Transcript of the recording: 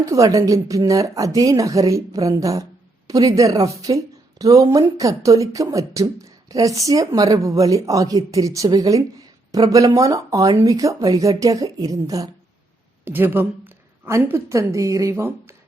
4 வருடங்களின் பின்னர் அதே நகரில் பிறந்தார். புனித ரஃபேல் ரோமன் கத்தோலிக்க மற்றும் ரஷ்ய மரபு வழி ஆகிய திருச்சபைகளின் பிரபலமான ஆன்மீக வழிகாட்டியாக இருந்தார். ஜெபம். அன்பு தந்தை இறைவா,